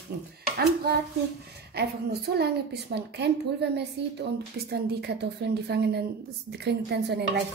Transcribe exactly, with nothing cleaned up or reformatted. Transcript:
Anbraten, einfach nur so lange, bis man kein Pulver mehr sieht und bis dann die Kartoffeln, die fangen dann, die kriegen dann so einen leichten